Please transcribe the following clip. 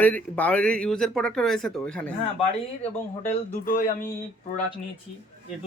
বাড়ির ইউজের প্রোডাক্ট রয়েছে তো এখানে? হ্যাঁ, বাড়ির এবং হোটেল দুটোই আমি প্রোডাক্ট নিয়েছি। এ।